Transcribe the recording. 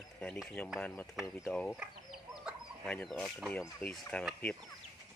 ថ្ងៃនេះខ្ញុំបានមកធ្វើវីដេអូបង្ហាញអ្នកទាំងអស់គ្នាអំពីសកម្មភាព។